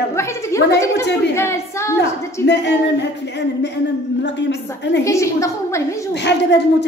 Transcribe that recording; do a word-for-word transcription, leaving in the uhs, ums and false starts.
واحد وأنا متابعه. لا ما أنا معاك في العالم، ما أنا ملاقيه معاك، أنا هي كاين شي حد آخر والله ما يجاوب. بحال دابا هاد.